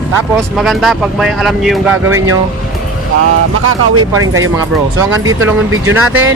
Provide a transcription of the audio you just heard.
Tapos maganda pag may alam niyo yung gagawin nyo, makakauwi pa rin kayo mga bro. So hanggang dito lang yung video natin.